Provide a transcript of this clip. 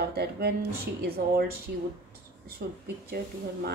That when she is old, she should picture to her.